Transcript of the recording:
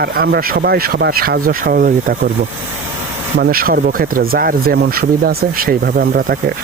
আর আমরা সবাই সবার সাহায্য সহযোগিতা করব, মানে সর্বক্ষেত্রে যার যেমন সুবিধা আছে সেইভাবে আমরা তাকে।